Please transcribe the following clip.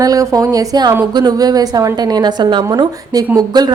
Phone చేసి ఆ ముగ్గు నువ్వే వేసావంటే నేను అసలు నమ్మను, నీకు ముగ్గులు.